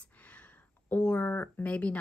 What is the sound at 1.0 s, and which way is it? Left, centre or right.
Speech, left.